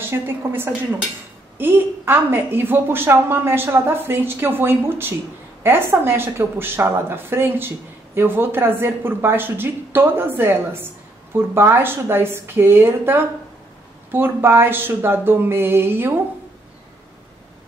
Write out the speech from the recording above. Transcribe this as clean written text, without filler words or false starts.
Tem que começar de novo. E vou puxar uma mecha lá da frente que eu vou embutir. Essa mecha que eu puxar lá da frente, eu vou trazer por baixo de todas elas. Por baixo da esquerda, por baixo da do meio.